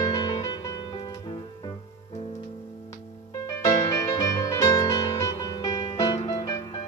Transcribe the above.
(no speech)